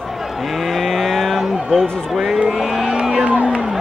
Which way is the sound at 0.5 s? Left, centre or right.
Centre.